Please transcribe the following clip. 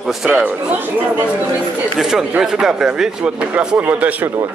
Выстраиваться. Девчонки, вот сюда прям, видите, вот микрофон вот до сюда вот.